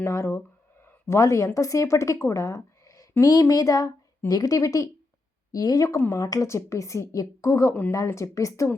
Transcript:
ఉన్నారో వాళ్ళు ఎంతసేపటికి కూడా మీ మీద నెగిటివిటీ ఏ యొక్క మాటలు చెప్పేసి ఎక్కువగా ఉండాలని చెప్పిస్తూ.